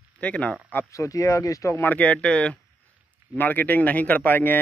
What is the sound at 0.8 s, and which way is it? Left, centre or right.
Speech, left.